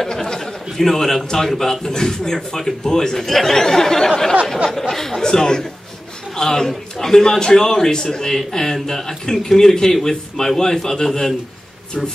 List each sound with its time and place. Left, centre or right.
0.1 s a man's voice: centre